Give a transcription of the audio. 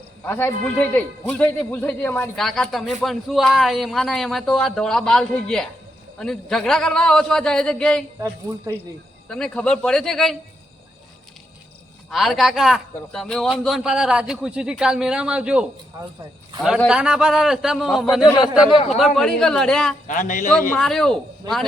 હા સાહેબ, ભૂલ થઈ ગઈ, ભૂલ થઈ ગઈ, ભૂલ થઈ ગઈ અમારી. કાકા, તમે પણ શું આ એમાંના એમાં તો આ ધોળા બાલ થઈ ગયા અને ઝઘડા કરવા આવો છો આ જાહેર જગ્યાએ? સાહેબ, ભૂલ થઈ ગઈ. તમને ખબર પડે છે કઈ? હાર કાકા, તમે ઓમ જોન પાછા રાજી ખુશીથી કાલ મેળામાં આવજો. હાલ સાહેબ. લડતા ના પાછા રસ્તામાં. મને રસ્તામાં ખબર પડી કે લડ્યા હા, નહીં તો લડીએ. માર્યો.